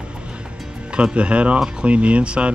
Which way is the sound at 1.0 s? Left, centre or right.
Right.